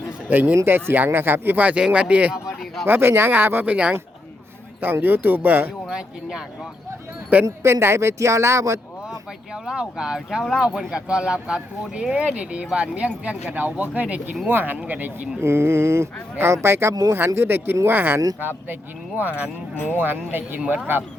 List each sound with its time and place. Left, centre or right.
0.3 s speech: right
2.8 s speech: right
4.8 s speech: right
5.8 s speech: centre
7.4 s speech: right
9.6 s speech: centre; by 15.3 s right
15.4 s speech: right